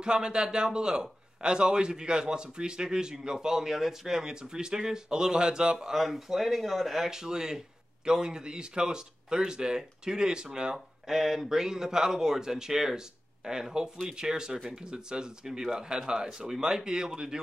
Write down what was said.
Comment that down below. As always, if you guys want some free stickers, you can go follow me on Instagram and get some free stickers. A little heads up, I'm planning on actually going to the East Coast Thursday, 2 days from now, and bringing the paddleboards and chairs, and hopefully chair surfing, because it says it's going to be about head high. So we might be able to do